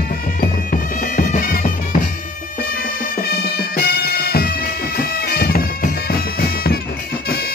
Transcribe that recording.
(no speech)